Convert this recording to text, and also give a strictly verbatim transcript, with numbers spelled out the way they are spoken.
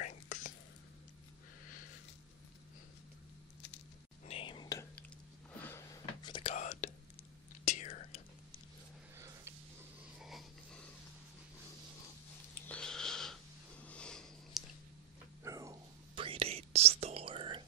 Strength, named for the god Tyr, who predates Thor.